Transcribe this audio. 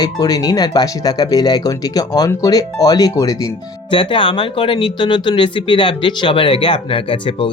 করে নিন আর পাশে থাকা বেল আইকনটিকে অন করে অলে করে দিন, যাতে আমার করা নিত্য নতুন রেসিপির আপডেট সবার আগে আপনার কাছে পৌঁছে।